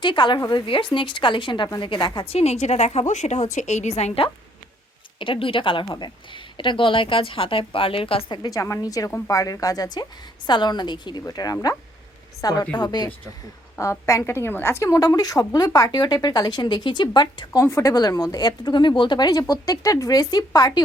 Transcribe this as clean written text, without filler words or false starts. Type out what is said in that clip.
Colour হবে viewers. Next কালেকশনটা আপনাদেরকে দেখাচ্ছি। নেক্সট যেটা দেখাবো সেটা হচ্ছে এই ডিজাইনটা। এটা দুইটা কালার হবে। এটা গলায় কাজ, হাতায় পার্লের কাজ থাকবে, জামার নিচে এরকম পার্লের কাজ আছে। সালোয়ারটা দেখিয়ে দিব এটার আমরা। সালোয়ারটা হবে প্যান্ট কাটিং এর মধ্যে। আজকে মোটামুটি সবগুলোই পার্টি টাইপের কালেকশন দেখিয়েছি, বাট কমফোর্টেবলের মধ্যে। এতটুকু আমি বলতে পারি যে প্রত্যেকটা ড্রেসই পার্টি।